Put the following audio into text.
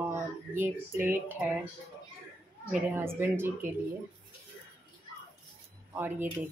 और ये प्लेट है मेरे हस्बैंड जी के लिए। और ये देख।